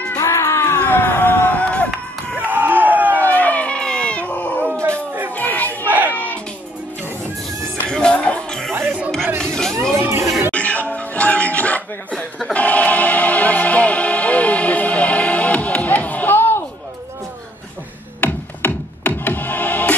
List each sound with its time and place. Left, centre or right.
0.2 s a sound: left
0.7 s music: left
2.4 s crowd: right
3.2 s dog: left
4.9 s a sound: right
5.3 s a sound: left
5.9 s a sound: right
6.1 s music: left
7.4 s music: centre
9.9 s music: right
10.5 s music: centre
18.2 s music: left